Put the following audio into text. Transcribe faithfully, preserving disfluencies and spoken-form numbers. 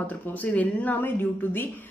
பார்த்துருப்போம். ஸோ இது எல்லாமே due to the